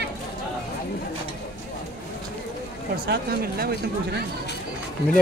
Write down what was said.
प्रसाद कहाँ मिल रहा है वही तो पूछ रहे हैं। मिले।